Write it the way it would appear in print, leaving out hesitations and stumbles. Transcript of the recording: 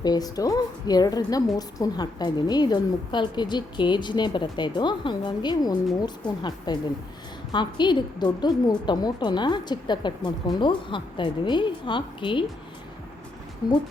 Paste 2ರಿಂದ 3 spoon ಹಾಕ್ತಾಯಿದ್ದೀನಿ. ಇದೊಂದು 3/4 KG ಕೆಜಿನೇ ಬರುತ್ತೆ ಇದು. ಹಾಗಾಗಿ ಒಂದು 3 ಸ್ಪೂನ್ ಹಾಕ್ತಾಯಿದ್ದೀನಿ. ಹಾಕಿ ಇದಕ್ಕೆ ದೊಡ್ಡದು 3 ಟೊಮೊಟೊನ ಚಿಕ್ಕದಾಗಿ ಕಟ್ ಮಾಡಿಕೊಂಡು ಹಾಕ್ತಾಯಿದ್ದೀವಿ. ಹಾಕಿ.